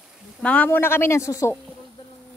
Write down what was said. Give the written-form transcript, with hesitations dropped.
Mga muna kami ng suso.